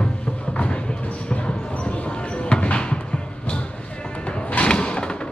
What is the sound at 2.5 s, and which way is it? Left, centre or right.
Music, left.